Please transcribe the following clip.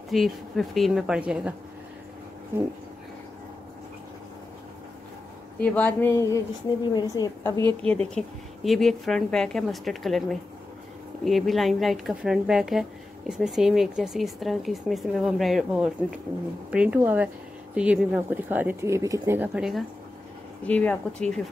315 में पड़ जाएगा। ये बाद में ये जिसने भी मेरे से अब ये देखें, ये भी एक फ्रंट बैक है मस्टर्ड कलर में, ये भी लाइम लाइट का फ्रंट बैक है। इसमें सेम एक जैसी इस तरह की इसमें से वो प्रिंट हुआ हुआ है। तो ये भी मैं आपको दिखा देती हूँ, ये भी कितने का पड़ेगा। ये भी आपको 350।